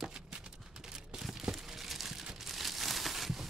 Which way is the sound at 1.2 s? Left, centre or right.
Centre.